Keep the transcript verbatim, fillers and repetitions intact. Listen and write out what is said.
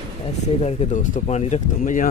ऐसे करके दोस्तों पानी रखता हूँ मैं यहाँ।